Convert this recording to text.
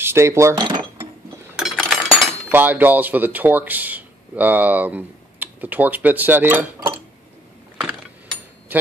Stapler. $5 for the Torx bit set here.